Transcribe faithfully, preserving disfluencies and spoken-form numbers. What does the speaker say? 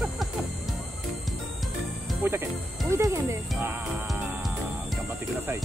大分県。大分県です。あー、頑張ってください。